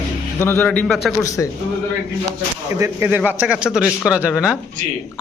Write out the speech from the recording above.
দোনো জোড়া ডিম বাচ্চা করছে। দুটো জোড়া ডিম বাচ্চা করা। এদের বাচ্চা কাচ্চা তো রেস করা যাবে না? জি।